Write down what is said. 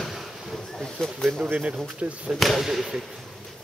Wie gesagt, wenn du den nicht hochstellst, fällt der halt der Effekt.